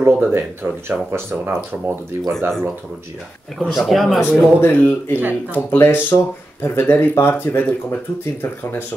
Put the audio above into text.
Esplode dentro, diciamo, questo è un altro modo di guardare l'ontologia. E come si chiama? Esplode il complesso per vedere i parti e vedere come tutti interconnesso.